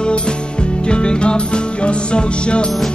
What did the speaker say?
Giving up your social.